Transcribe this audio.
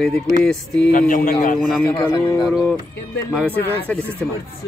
Vedi questi, un'amica loro. Ma siete sistemati?